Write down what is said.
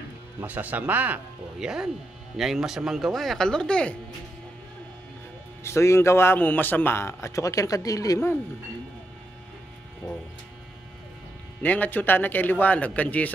Masasama. O, yan. Nya ing masamang gawa ya, kalurde. So, ing gawa mu masama, atyu ka keng kadiliman. O. Neng atyu tana keng liwanag kang Jesus.